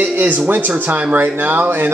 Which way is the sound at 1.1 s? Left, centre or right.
Right.